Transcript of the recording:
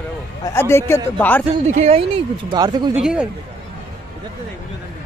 देख के तो बाहर से तो दिखेगा ही नहीं कुछ, बाहर से कुछ दिखेगा ही।